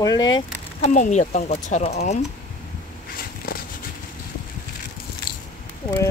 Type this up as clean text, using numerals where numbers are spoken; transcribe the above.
원래 한 몸이었던 것처럼.